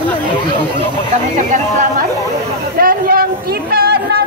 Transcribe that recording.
Kami ucapkan selamat. Dan yang kita